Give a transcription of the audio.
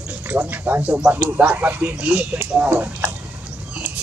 គាត់តែទៅបាត់យូរដាក់បាត់ទីនេះទៅដល់។